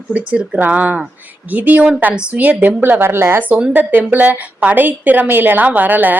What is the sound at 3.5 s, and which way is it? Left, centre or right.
A woman's voice, centre.